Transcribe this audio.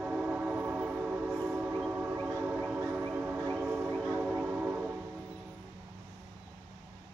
(no speech)